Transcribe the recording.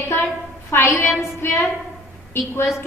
Second, 5m square equals to.